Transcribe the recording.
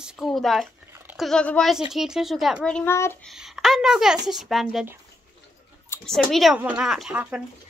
School though, because otherwise the teachers will get really mad and I'll get suspended. So we don't want that to happen.